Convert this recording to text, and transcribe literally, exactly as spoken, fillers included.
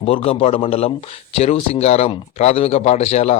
బూర్గంపాడు మండలం చెరువు సింగారం ప్రాథమిక పాఠశాల.